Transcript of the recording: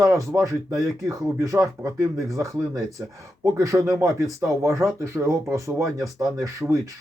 Зараз зважить, на яких рубежах противник захлинеться. Поки що нема підстав вважати, що його просування стане швидше.